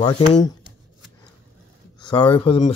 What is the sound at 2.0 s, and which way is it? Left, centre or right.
Speech, centre.